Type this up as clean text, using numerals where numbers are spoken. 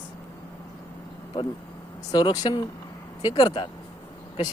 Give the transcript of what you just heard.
पण संरक्षण ते करतात. कसे?